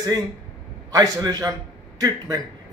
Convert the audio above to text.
Isolation, treatment.